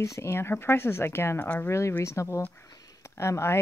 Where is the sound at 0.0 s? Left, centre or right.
Left.